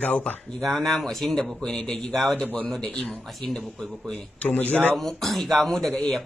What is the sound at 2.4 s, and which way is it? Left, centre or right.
Speech, left.